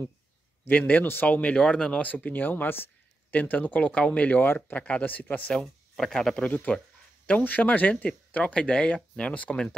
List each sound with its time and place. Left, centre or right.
0.7 s speech: left
2.0 s speech: left
3.3 s speech: left
5.6 s speech: centre
6.7 s speech: left